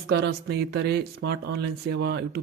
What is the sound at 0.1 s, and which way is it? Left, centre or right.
Speech, right.